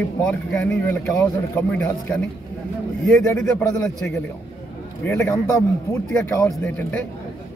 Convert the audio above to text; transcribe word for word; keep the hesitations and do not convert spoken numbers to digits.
Park కానీ, వీళ్ళకి కావాల్సిన కమ్యూనిటీ హాల్స్ కానీ ఏది అడిగితే ప్రజలు అది చేయగలిగాం. వీళ్ళకి అంతా పూర్తిగా కావాల్సింది ఏంటంటే.